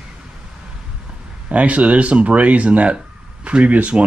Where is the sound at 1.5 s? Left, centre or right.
Right.